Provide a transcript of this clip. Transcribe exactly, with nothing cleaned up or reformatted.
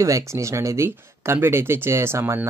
Vaccination అనేది complete అయితే చేసామన్న.